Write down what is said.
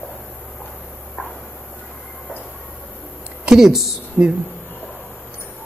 Queridos,